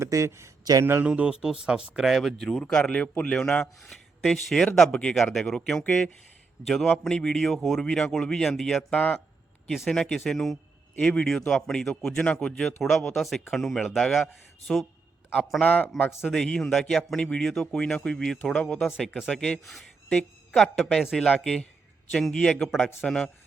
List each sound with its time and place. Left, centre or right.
0.0 s speech: right
0.6 s speech: right
1.0 s speech: centre
2.5 s speech: centre
9.0 s speech: centre
9.6 s speech: centre
15.4 s speech: centre
15.6 s speech: centre
16.3 s speech: centre
19.3 s speech: centre